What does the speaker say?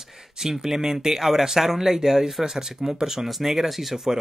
Simplemente abrazaron la idea de disfrazarse como personas negras y se fueron.